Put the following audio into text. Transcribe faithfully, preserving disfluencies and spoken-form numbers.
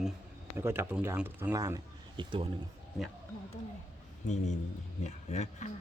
แล้วก็จับตรงยางข้างล่างเนี่ยอีกตัวหนึ่งเนี่ย ไหนตัวไหน นี่นี่นี่เนี่ยเห็นไหม